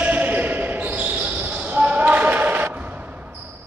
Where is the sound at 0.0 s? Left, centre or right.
Right.